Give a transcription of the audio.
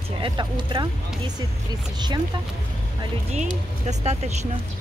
Это утро, 10:30 с чем-то, а людей достаточно.